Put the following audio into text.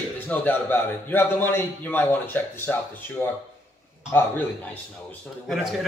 There's no doubt about it. You have the money, you might want to check this out for sure. Oh, really nice nose. And it's